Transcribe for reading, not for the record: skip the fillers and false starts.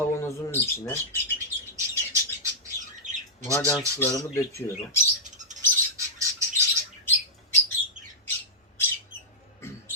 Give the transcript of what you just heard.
Kavanozumun içine maden sularımı döküyorum.